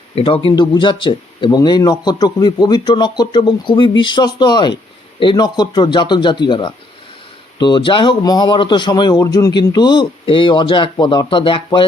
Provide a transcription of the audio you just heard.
এটাও কিন্তু বুঝাচ্ছে। এবং এই নক্ষত্র খুবই পবিত্র নক্ষত্র এবং খুবই বিশ্বস্ত হয় এই নক্ষত্র জাতক জাতিকারা। তো যাই হোক, মহাভারতের সময় অর্জুন কিন্তু এই অজা এক পদা, অর্থাৎ এক পায়ে